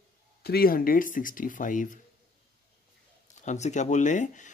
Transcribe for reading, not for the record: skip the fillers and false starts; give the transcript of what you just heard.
365। हमसे क्या बोल रहे हैं?